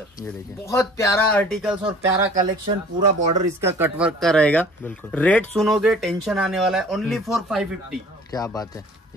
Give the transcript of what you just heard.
ये देखिए। बहुत प्यारा आर्टिकल्स और प्यारा कलेक्शन, पूरा बॉर्डर इसका कटवर्क का रहेगा। बिल्कुल। रेट सुनोगे टेंशन आने वाला है, ओनली फॉर 550। क्या बात है।